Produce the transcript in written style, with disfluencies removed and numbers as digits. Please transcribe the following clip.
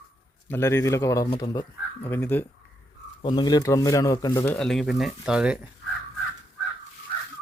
നല്ല രീതിയിലൊക്കെ വളർന്നിട്ടുണ്ട്. അപ്പം ഇത് ഒന്നെങ്കിൽ ഡ്രമ്മിലാണ് വെക്കേണ്ടത്, അല്ലെങ്കിൽ പിന്നെ താഴെ.